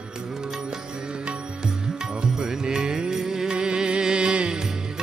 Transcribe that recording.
भरोसे, अपने।